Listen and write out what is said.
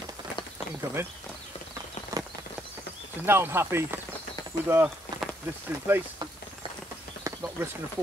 Incoming. So now I'm happy with this in place, not risking a fall.